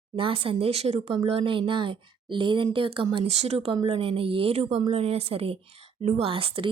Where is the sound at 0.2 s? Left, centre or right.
Right.